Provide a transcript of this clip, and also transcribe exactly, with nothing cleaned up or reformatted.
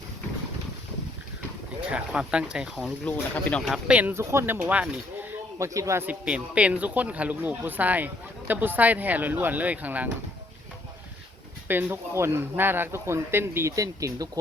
นี่ค่ะ ความตั้งใจของลูกๆนะครับพี่น้องครับ เป็นทุกคนนะเมื่อวานนี่ บ่คิดว่าสิเป็นเป็นทุกคนค่ะลูกๆผู้ชายแต่ผู้ชายแท้ล้วนๆเลยข้างหลัง เป็นทุกคนน่ารักทุกคนเต้นดีเต้นเก่งทุกคน